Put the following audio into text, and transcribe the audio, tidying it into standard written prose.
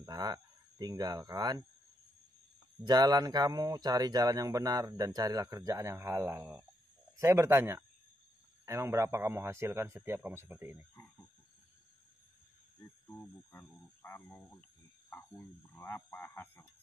Tak tinggalkan jalan kamu, cari jalan yang benar dan carilah kerjaan yang halal. Saya bertanya, emang berapa kamu hasilkan setiap kamu seperti ini? Itu bukan urusanmu untuk mengetahui berapa hasil.